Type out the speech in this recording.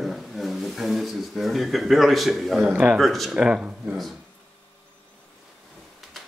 Yeah, the penis is there. You can barely see it. Yeah, very discreet. Yeah.